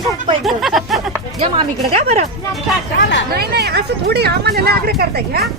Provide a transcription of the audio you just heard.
सोपं एकदम, सोपं. या मामीकडे द्या बरं. नाही नाही, असं थोडी आम्हाला लय आग्रह करताय, घ्या.